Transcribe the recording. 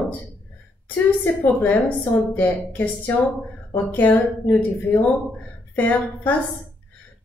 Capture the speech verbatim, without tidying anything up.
Tous ces problèmes sont des questions auxquelles nous devions faire face.